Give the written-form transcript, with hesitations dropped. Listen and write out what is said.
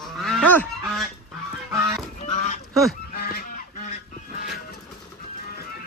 Ha. Ha.